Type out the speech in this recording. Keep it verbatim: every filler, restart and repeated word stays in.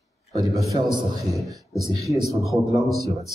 wat die bevel sal gee. Dis die Gees van God langs jou wat.